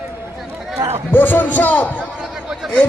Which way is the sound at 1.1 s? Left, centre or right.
Left.